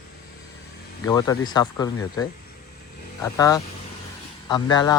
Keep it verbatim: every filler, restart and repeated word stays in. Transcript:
गवत आधी साफ करून घेतोय. आता आंब्याला.